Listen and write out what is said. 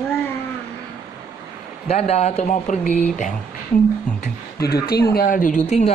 Dadah, Tuk mau pergi. Teng. Juju tinggal, Juju tinggal.